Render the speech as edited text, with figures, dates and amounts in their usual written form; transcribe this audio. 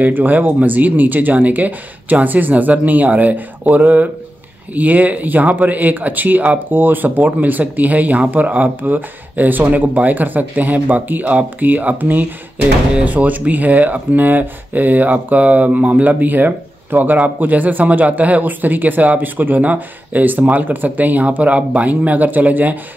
जो है वो मज़ीद नीचे जाने के चांसेस नज़र नहीं आ रहे और ये यहाँ पर एक अच्छी आपको सपोर्ट मिल सकती है। यहाँ पर आप सोने को बाय कर सकते हैं। बाकी आपकी अपनी सोच भी है, अपने आपका मामला भी है, तो अगर आपको जैसे समझ आता है उस तरीके से आप इसको जो है ना इस्तेमाल कर सकते हैं। यहाँ पर आप बाइंग में अगर चले जाएं।